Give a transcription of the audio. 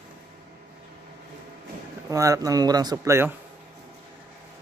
Umarap ng murang supply oh.